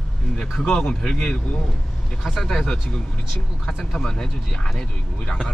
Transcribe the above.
근데 그거하고는 별개고 카센터에서 지금 우리 친구 카센터만 해주지 안 해줘. 이거 오일 안 갈아.